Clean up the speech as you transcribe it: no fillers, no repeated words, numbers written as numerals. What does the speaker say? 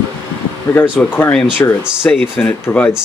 In regards to aquariums, sure, it's safe and it provides